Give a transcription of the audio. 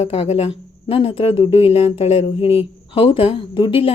ಆಗಲ್ಲ, ನನ್ನ ಹತ್ರ ದುಡ್ಡು ಇಲ್ಲ ಅಂತಾಳೆ ರೋಹಿಣಿ. ಹೌದಾ, ದುಡ್ಡಿಲ್ಲ?